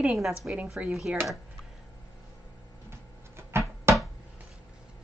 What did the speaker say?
That's waiting for you here.